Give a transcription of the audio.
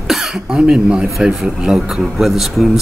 I'm in my favourite local Wetherspoons.